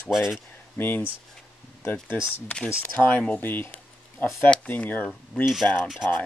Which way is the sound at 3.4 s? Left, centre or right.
Left.